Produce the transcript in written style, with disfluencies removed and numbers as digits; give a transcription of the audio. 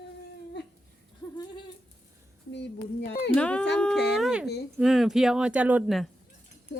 มีบุญใหญ่ น้อย ซ้ำแขนนี่ติ เออ เพียวออกจากรถน่ะ เพื่